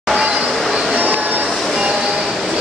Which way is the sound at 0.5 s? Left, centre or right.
Centre.